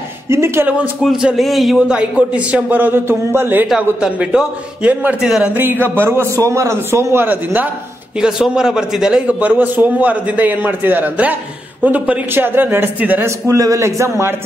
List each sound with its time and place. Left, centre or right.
0.3 s a man's voice: right
1.0 s a man's voice: centre; by 3.6 s right
3.6 s a man's voice: centre; by 7.6 s right
8.2 s a man's voice: centre; by 13.3 s right
13.5 s a man's voice: right